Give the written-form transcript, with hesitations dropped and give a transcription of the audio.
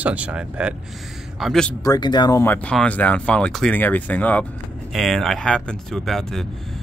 Sunshine pet. I'm just breaking down all my ponds now and finally cleaning everything up, and I happened to about to